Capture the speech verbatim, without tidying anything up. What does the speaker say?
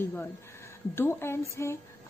Word. दो ends हैं।